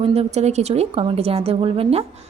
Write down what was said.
গোবিন্দভোগ চালের খিচুড়ি কমেন্টে জানাতে ভুলবেন না।